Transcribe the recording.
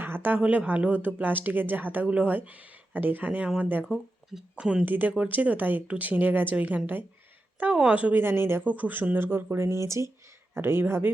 হাতা হলে ভালো হতো, প্লাস্টিকের যে হাতাগুলো হয়। আর এখানে আমার দেখো খুন্তিতে করছি তো, তাই একটু ছিঁড়ে গেছে ওইখানটায়, তাও অসুবিধা নেই। দেখো খুব সুন্দর করে করে নিয়েছি। আর এইভাবেই।